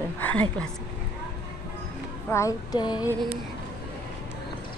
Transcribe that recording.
Walay klase. Friday.